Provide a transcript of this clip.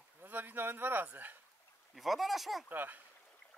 No zawinąłem dwa razy. I woda naszła? Tak.